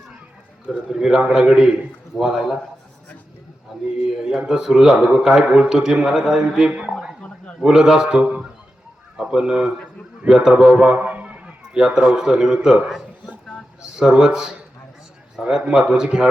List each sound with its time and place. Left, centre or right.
0.9 s a man's voice: centre
4.2 s a man's voice: centre
6.6 s a man's voice: centre
8.2 s speech: right
9.1 s a man's voice: centre
11.7 s a man's voice: centre